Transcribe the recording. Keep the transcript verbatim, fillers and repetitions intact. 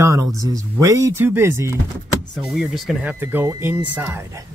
McDonald's is way too busy, so we are just gonna have to go inside.